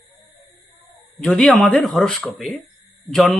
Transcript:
যদি আমাদের হরস্কোপে জন্ম